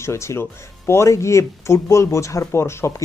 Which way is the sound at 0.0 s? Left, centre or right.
Left.